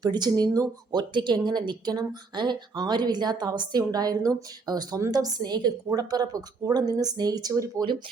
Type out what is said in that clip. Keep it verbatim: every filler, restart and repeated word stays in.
പിടിച്ചു നിന്നു, ഒറ്റയ്ക്ക് എങ്ങനെ നിൽക്കണം, ആരുമില്ലാത്ത അവസ്ഥയുണ്ടായിരുന്നു. സ്വന്തം സ്നേഹ കൂടപ്പിറപ്പ് കൂടെ നിന്ന് സ്നേഹിച്ചവർ പോലും.